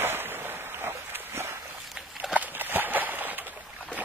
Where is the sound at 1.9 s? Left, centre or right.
Centre.